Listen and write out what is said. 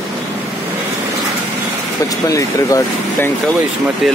55 litre का tank है भाई, इसमें तेल।